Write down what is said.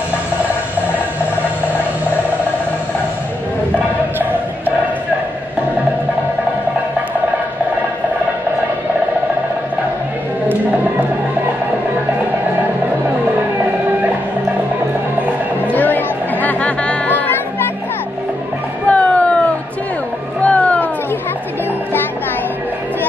Do it. Whoa, two. Whoa. That's what you have to do with that guy. So you